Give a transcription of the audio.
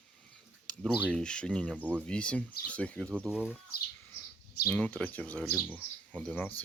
Друге щеніння було 8, всіх відгодували. Ну, третє взагалі було 11.